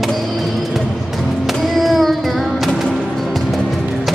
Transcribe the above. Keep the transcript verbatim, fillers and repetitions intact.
You know.